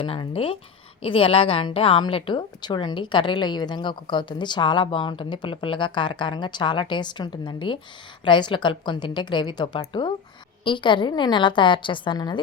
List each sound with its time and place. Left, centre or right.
0.0 s a woman's voice: left